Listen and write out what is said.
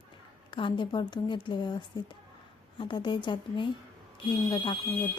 कांदे परतून घेतले व्यवस्थित. आता त्याच्यात मी हिंग टाकून घेते.